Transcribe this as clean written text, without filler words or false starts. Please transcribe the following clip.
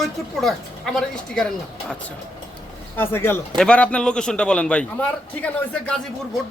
Food product আমার স্টিকারের নাম। আচ্ছা। আচ্ছা গেল। এবার আপনার লোকেশনটা বলেন ভাই। আমার ঠিকানা হয়েছে গাজীপুর বোর্ড।